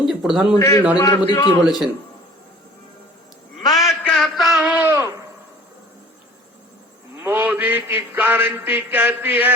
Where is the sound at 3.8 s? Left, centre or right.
Centre.